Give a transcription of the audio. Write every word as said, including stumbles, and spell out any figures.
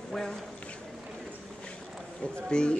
Well, It's B.